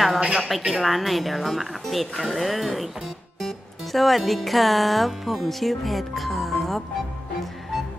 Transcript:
ดี๋ยวเราจะไปกินร้านไหนเดี๋ยวเรามาอัปเดตกันเลย สวัสดีครับ ผมชื่อเพชรครับ